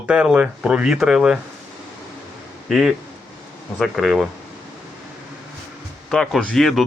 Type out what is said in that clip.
Протерли, провітрили і закрили. Також є.